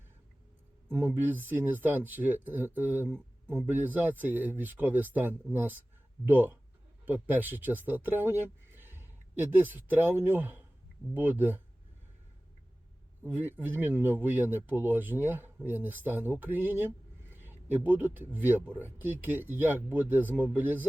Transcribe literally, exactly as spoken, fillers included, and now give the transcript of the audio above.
Мобілізаційний стан чи е, е, мобілізація, військовий стан у нас до першого числа травня. І десь в травню буде ві- відмінено воєнне положення, воєнний стан в Україні, і будуть вибори. Тільки як буде з мобілізацією,